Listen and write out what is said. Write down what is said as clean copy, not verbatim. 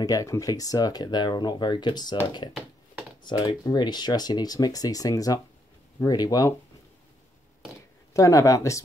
To get a complete circuit there, or not very good circuit. So really stress you need to mix these things up really well. Don't know about this.